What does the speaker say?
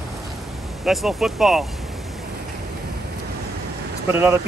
Nice little football. Let's put another